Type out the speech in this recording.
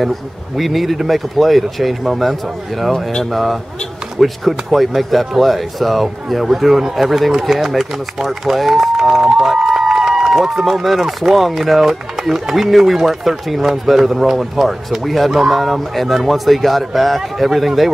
And we needed to make a play to change momentum, you know, and we just couldn't quite make that play. So, you know, we're doing everything we can, making the smart plays. But once the momentum swung, you know, we knew we weren't 13 runs better than Roland Park. So we had momentum, and then once they got it back, everything they were